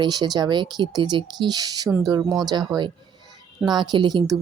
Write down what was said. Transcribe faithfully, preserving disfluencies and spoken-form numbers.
এসে যাবে। খেতে যে কি সুন্দর মজা হয়, না খেলে কিন্তু।